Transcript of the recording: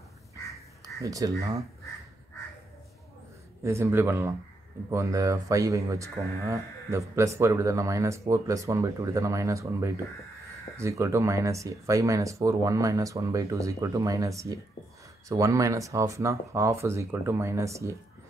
வச்சிடலாம். இதை சிம்பிளி பண்ணலாம். இப்போ இந்த ஃபைவ் இங்கே வச்சுக்கோங்க. இந்த ப்ளஸ் ஃபோர் இப்படி தானே minus four, plus one by two இப்படி தானே minus one by two is equal to minus a. 5 minus 4, 1 minus 1 by 2 is equal to minus a. So 1 minus ஹாஃப்னா half is equal to minus a.